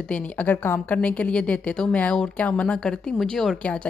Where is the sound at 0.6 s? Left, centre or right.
Left; by 3.6 s centre.